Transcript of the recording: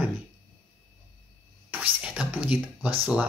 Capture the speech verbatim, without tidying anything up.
Пусть это будет во славу.